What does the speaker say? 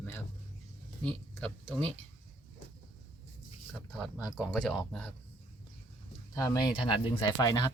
ไหมครับ นี่กับตรงนี้ ครับถอดมากล่องก็จะออกนะครับ ถ้าไม่ถนัดดึงสายไฟนะครับ